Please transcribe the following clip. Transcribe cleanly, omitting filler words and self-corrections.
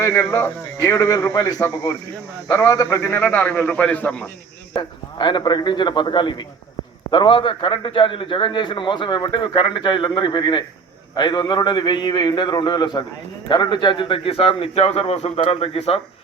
నెలలో 7,000 రూపాయలు ఇస్తాం ఒక్కొక్కరికి. తర్వాత ప్రతి నెల 4,000 రూపాయలు ఇస్తామ్మా. ఆయన ప్రకటించిన పథకాలు ఇవి. తర్వాత కరెంటు ఛార్జీలు జగన్ చేసిన మోసం ఏమంటే కరెంటు ఛార్జీలు అందరికీ పెరిగినాయి. 500 ఉండేది 1000, 1000 ఉండేది 2000 వస్తుంది. కరెంటు ఛార్జీలు తగ్గిస్తాం, నిత్యావసర వస్తువుల ధరలు తగ్గిస్తాం.